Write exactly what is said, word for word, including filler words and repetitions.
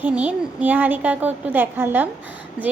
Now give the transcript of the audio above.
নিন, নিহারিকাকেও একটু দেখালাম যে।